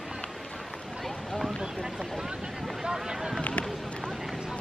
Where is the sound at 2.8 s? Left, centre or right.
Right.